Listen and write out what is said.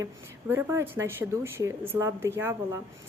виривають наші душі з лап диявола.